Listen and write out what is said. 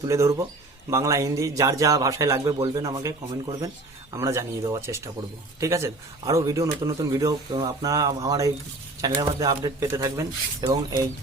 তুলে ধরবো। বাংলা, হিন্দি, যার যা ভাষায় লাগবে বলবেন, আমাকে কমেন্ট করবেন, আমরা জানিয়ে দেওয়ার চেষ্টা করব, ঠিক আছে? আরও ভিডিও, নতুন নতুন ভিডিও আপনারা আমার এই চ্যানেলের মধ্যে আপডেট পেতে থাকবেন এবং এই।